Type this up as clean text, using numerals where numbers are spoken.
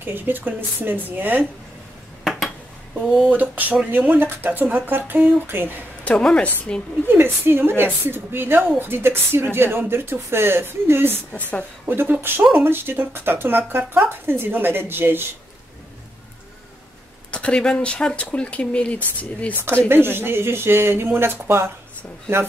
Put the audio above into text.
كيعجبني تكون منسمه مزيان. ودوك قشور الليمون اللي قطعتهم هكا رقيقين حتى هما معسلين، اللي معسلين هما اللي عسلت قبيلة وخديت داك ال sirop ديالهم درتو في اللوز. صافي. ودوك القشور هما اللي شديتهم قطعتهم هكا رقاق حتى نزيدهم على الدجاج. تقريبا شحال تكون الكمية اللي تقريبا جوج ليمونات كبار.